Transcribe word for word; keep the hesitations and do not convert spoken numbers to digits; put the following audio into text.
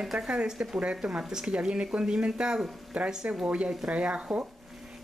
La ventaja de este puré de tomate es que ya viene condimentado, trae cebolla y trae ajo.